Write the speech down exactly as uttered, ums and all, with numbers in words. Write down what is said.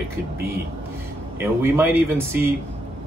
It could be. And we might even see.